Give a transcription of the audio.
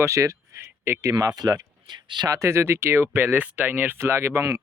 দিবসের একটি মাফলার। সাথে যদি কেউ প্যালেস্টাইনের ফ্ল্যাগ এবং।